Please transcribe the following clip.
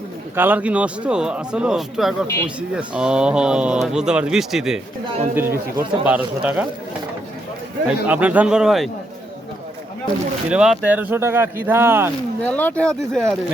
Colour কি নষ্ট আসলে? ও বুঝতে পারছি, বৃষ্টিতে। 29 বিক্রি করছে 1200 টাকা। ভাই, আপনার ধান বড় ভাই? কিরে বা 1300 টাকা কি ধান? মেলা টাকা দিছে আরে।